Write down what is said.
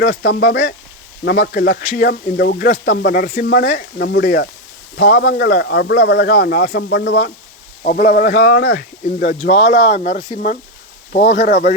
உக்ரஸ்தம்பமே நமக்கு லட்சியம். இந்த உக்ரஸ்தம்ப நரசிம்மனே நம்முடைய பாவங்களை அவ்வளோ அழகாக நாசம் பண்ணுவான். அவ்வளோ அழகான இந்த ஜுவாலா நரசிம்மன் போகிற வழி.